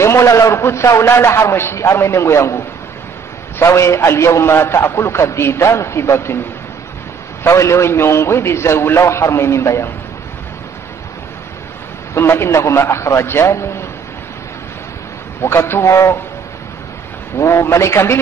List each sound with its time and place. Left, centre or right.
0.0 s a man's voice: left
7.4 s a man's voice: left
12.1 s a man's voice: left
15.4 s a man's voice: left
17.4 s a man's voice: left